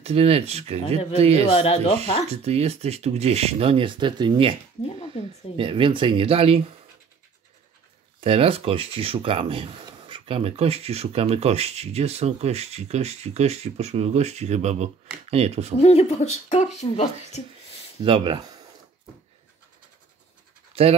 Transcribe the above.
Cytryneczkę. Gdzie ty jesteś? Radocha. Czy ty jesteś tu gdzieś? No niestety nie. Nie ma więcej. Nie, więcej nie dali. Teraz kości szukamy. Szukamy kości, szukamy kości. Gdzie są kości? Kości, kości. Poszły w gości chyba, bo... A nie, tu są. Nie poszły kości w gości. Dobra. Teraz.